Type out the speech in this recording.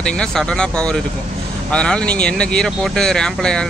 பார்த்தீங்கன்னா சடனாக பவர் இருக்கும். அதனால் நீங்கள் என்ன கீரை போட்டு ரேம்பில்.